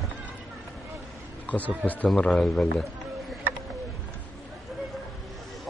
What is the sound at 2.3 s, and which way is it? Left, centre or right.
Speech, centre.